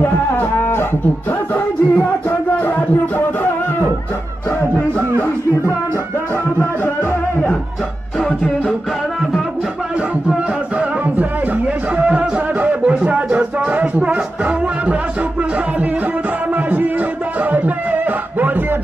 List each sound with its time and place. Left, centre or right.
0.0 s music: left
12.0 s music: centre
17.5 s a sound: right